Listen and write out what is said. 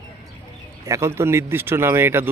এখন তো নির্দিষ্ট নামে এটা।